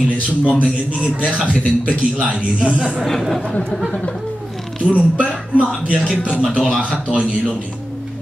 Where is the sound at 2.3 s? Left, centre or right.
Right.